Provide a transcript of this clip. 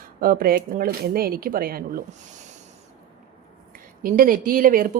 പ്രയത്നങ്ങളും എന്നേ എനിക്ക് പറയാനുള്ളൂ. നിന്റെ നെറ്റിയിലെ വേർപ്പ്.